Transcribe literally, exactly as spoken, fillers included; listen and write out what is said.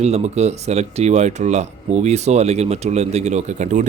നമുക്ക് സെലക്റ്റീവായിട്ടുള്ള മൂവീസോ അല്ലെങ്കിൽ മറ്റുള്ള എന്തെങ്കിലുമൊക്കെ കണ്ടുകൊണ്ട്.